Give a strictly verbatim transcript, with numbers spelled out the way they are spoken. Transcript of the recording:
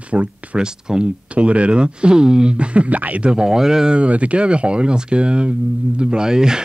Folk flest kan tolerere det? Nei, det var, jeg vet ikke, vi har vel ganske. Det blei.